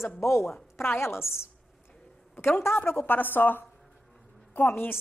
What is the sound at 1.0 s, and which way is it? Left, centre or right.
Speech, left.